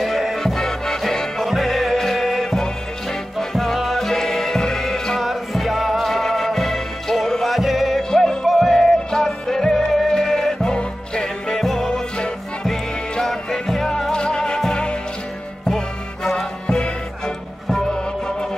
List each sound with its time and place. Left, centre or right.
0.0 s music: centre
0.4 s music: centre
1.4 s music: centre
5.2 s music: centre
8.1 s music: centre
11.9 s music: centre
16.6 s music: centre